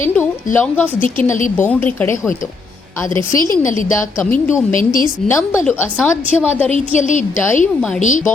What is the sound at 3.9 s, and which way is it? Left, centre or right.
Speech, centre.